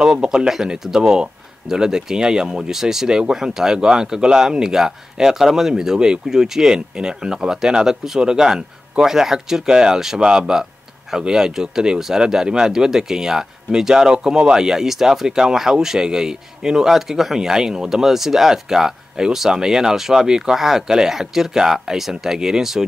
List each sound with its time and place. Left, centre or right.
0.0 s speech: centre